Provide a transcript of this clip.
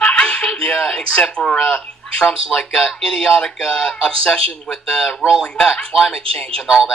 Yeah, except for Trump's like idiotic obsession with rolling back climate change and all that.